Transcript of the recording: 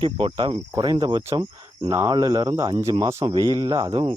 போட்டால் குறைந்தபட்சம் 4லேருந்து 5 மாதம் வெயிலில், அதுவும்.